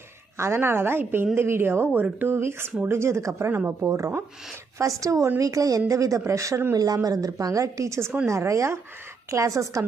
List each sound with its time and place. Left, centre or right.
0.3 s a woman's voice: right
3.8 s a woman's voice: right
5.9 s a woman's voice: right
6.7 s a woman's voice: right